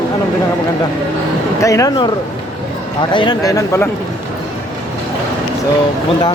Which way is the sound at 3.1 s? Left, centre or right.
Centre.